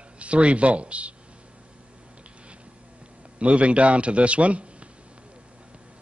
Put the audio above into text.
3 volts. Moving down to this one.